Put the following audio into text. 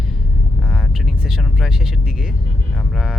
Training session প্রায় শেষের দিকে। আমরা।